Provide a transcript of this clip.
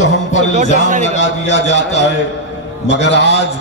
हम पर इल्जाम लगा दिया जाता है, मगर आज।